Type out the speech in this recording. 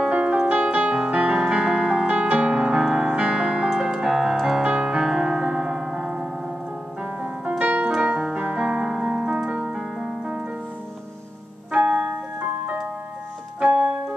(no speech)